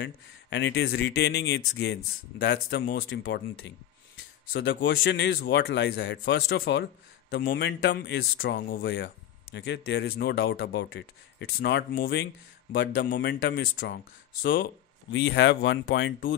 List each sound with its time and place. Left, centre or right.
0.0 s a man's voice: left